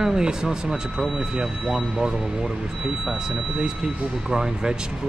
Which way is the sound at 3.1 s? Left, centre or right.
Right.